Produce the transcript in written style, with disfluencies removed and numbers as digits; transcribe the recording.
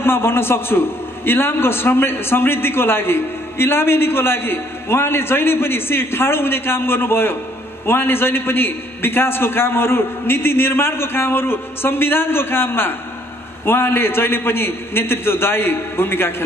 भन्न सक्छु, इलामको समृद्धिको लागि, इलामेलीको लागि उहाँले जहिले पनि शिर ठाडो हुने काम गर्नुभयो। उहाँले जहिले पनि विकासको कामहरू, नीति निर्माणको कामहरू, संविधानको काममा उहाँले जहिले पनि नेतृत्वदायी भूमिका खेल्नु।